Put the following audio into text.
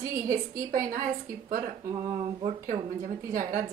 जी हे स्किप आहे ना, या स्किपवर बोट ठेव, म्हणजे मग ती जाहिरात.